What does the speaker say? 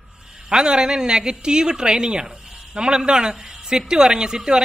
അതെന്ന് പറയുന്നത് negative training ആണ്. നമ്മളെന്താണ് സിറ്റ് പറഞ്ഞ്.